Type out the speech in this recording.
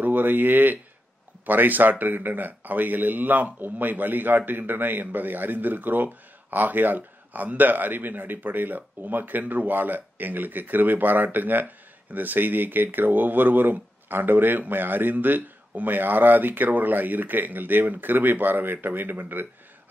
ஒருவரையே பறைசாற்றுகின்றன. அவைகள் எல்லாம் உம்மை வழிகாட்டுகின்றன என்பதை அறிந்திருக்கிறோம். ஆகையால் அந்த அறிவின் அடிப்படையில் உமக்கென்று வாழ எங்களுக்கு கிருபை பாராட்டுங்க. இந்த செய்தியை கேட்கிற ஒவ்வொருவரும் ஆண்டவரே உம்மை அறிந்து உம்மை ஆராதிக்கிறவர்களாய் இருக்க எங்கள் தேவன் கிருபை பாராட்ட வேண்டும் என்று.